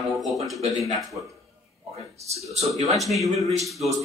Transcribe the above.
More open to building network. Okay, so eventually you will reach to those.